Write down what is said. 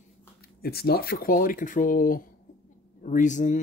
It's not for quality control reason.